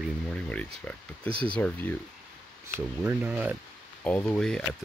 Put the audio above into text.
In the morning, what do you expect? But this is our view. So we're not all the way at the